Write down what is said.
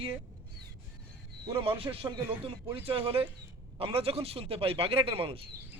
কোনো মানুষের সঙ্গে নতুন পরিচয় হলে আমরা যখন শুনতে পাই বাগেরহাটের মানুষ।